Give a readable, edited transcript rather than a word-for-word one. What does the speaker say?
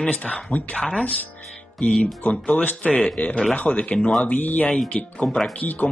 Estaban muy caras y con todo este relajo de que no había y que compra aquí,